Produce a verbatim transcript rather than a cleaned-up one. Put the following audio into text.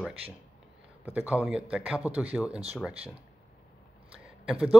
But they're calling it the Capitol Hill insurrection. And for those